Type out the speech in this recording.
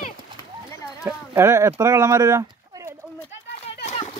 എത്ര കള്ളന്മാരാ?